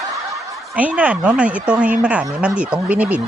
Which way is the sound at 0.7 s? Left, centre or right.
Right.